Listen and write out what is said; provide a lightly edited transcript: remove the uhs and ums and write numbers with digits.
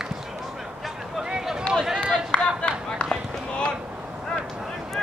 Come on.